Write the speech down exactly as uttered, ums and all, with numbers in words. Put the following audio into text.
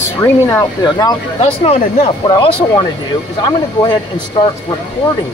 Streaming out there. Now, that's not enough. What I also want to do is I'm gonna go ahead and start recording.